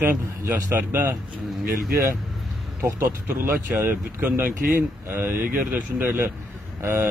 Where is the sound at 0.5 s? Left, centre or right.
Right.